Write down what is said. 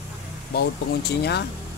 Baut penguncinya.